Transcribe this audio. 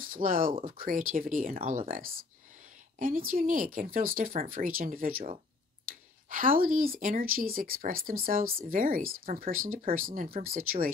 Flow of creativity in all of us, and it's unique and feels different for each individual. How these energies express themselves varies from person to person and from situation.